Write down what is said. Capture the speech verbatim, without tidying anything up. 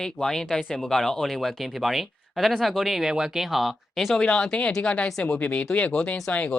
ဝိုင်းရင်တိုက်စစ်မှူးကတော့ Ollie Watkins ဖြစ်ပါတယ်။အသက်နှစ်ဆယ့်ကိုးနှစ်အရွယ် Watkins ဟာအက်စတွန်ဗီလာအသင်းရဲ့အဓိကတိုက်စစ်မှူးဖြစ်ပြီးသူ့ရဲ့ဂိုးသွင်းစွမ်းရည်ကို